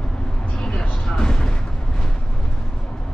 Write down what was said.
Tigerstraße.